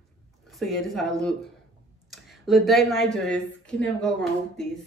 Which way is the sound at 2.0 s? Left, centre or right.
Centre.